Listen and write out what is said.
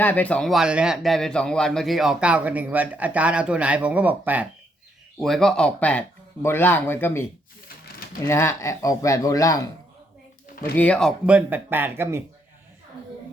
ได้ไป2 วันเลยฮะได้ไป2 วันบางทีออก9กับ1วันอาจารย์เอาตัวไหนผมก็บอก8หวยก็ออก8บนล่างมันก็มี นี่นะฮะออก8บนล่าง บางทีออกเบิ้ล88ก็มี